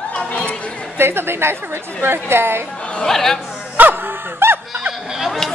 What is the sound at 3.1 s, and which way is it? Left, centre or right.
Speech, centre.